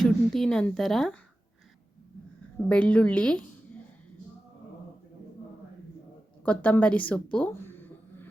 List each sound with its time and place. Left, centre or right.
0.0 s a woman's voice: centre
2.6 s a woman's voice: centre
6.4 s speech: centre